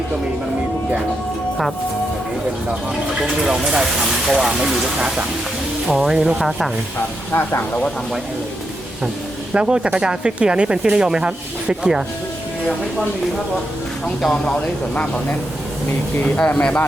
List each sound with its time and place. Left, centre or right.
3.2 s speech: centre
7.3 s speech: left
9.5 s speech: centre
14.0 s speech: centre
15.9 s speech: left
16.4 s speech: left